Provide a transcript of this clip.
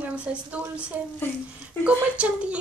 Es dulce, como el chantilly.